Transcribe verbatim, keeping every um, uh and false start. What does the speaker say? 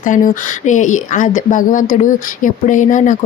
భగవంతుడు ఎప్పుడైనా నాకు.